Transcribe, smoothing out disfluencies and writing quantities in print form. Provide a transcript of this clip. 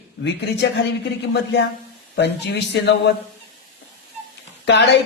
विक्रीच्या खाली विक्री किंमत लिहा, 2590. काढाई.